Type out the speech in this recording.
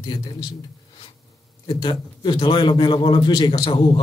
Tieteellisyyden. Että yhtä lailla meillä voi olla fysiikassa huuhaa.